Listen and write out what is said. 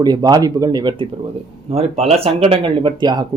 பாதிப்புகள் நிவர்த்தி பெறுவது, இந்த மாதிரி பல சங்கடங்கள் நிவர்த்தி ஆகக்கூடிய.